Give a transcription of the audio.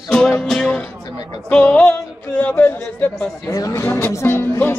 Sueño con claveles de pasión. Con